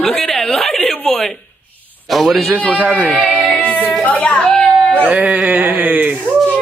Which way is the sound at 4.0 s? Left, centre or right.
Left.